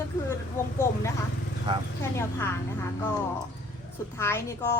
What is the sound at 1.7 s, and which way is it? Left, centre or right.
Speech, centre.